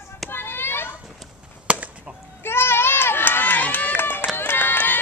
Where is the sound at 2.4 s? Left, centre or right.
Left.